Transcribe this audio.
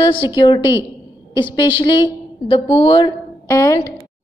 Security, especially the poor and.